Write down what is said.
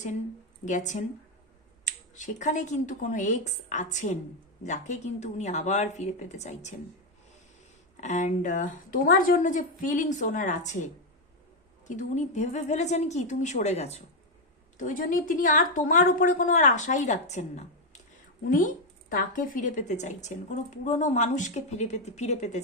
গেছেন, সেখানে কিন্তু কোনো এক্স আছেন যাকে কিন্তু উনি আবার ফিরে পেতে চাইছেন। অ্যান্ড তোমার জন্য যে ফিলিংস ওনার আছে, কিন্তু উনি ভেবে ফেলেছেন কি তুমি সরে গেছো, তো ওই জন্যই তিনি আর তোমার উপরে কোনো আর আশাই রাখছেন না। উনি তাকে ফিরে পেতে চাইছেন, কোনো পুরনো মানুষকে ফিরে পেতে।